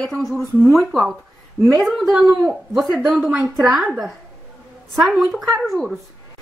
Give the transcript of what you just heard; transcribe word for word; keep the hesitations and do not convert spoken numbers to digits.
Tem um juros muito alto. Mesmo dando, você dando uma entrada, sai muito caro os juros.